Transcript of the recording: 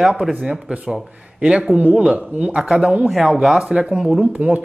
Por exemplo, pessoal, ele acumula, a cada R$ 1 gasto, ele acumula um ponto.